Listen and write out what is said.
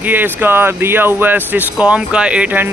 ये इसका दिया हुआ है सिस्कॉम का 800।